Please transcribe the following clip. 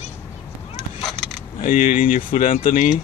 Are you eating your food, Anthony?